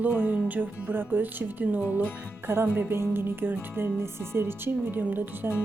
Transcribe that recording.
Oyuncu Burak Özçivit'in oğlu Karan Bebeğin yeni görüntülerini sizler için videomda düzenledim.